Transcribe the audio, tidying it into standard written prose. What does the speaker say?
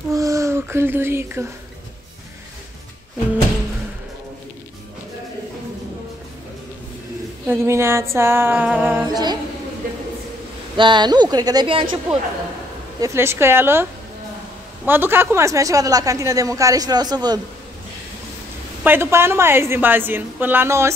Wow, căldurică! Bună dimineața! Ce? Da, nu, cred că de-abia a început. E fleșcăială? Mă duc acum să-mi iau ceva de la cantină de mâncare și vreau să văd. Păi după aia nu mai ies din bazin. Până la 9.